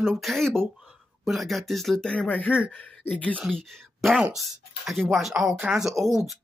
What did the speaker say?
No cable, but I got this little thing right here. It gets me bounce. I can watch all kinds of old.